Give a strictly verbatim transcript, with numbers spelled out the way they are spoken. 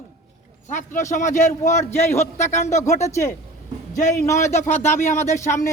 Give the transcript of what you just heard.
ছাত্র সমাজের উপর যেই হত্যাকাণ্ড ঘটেছে, যেই নয় দফা দাবি আমাদের সামনে।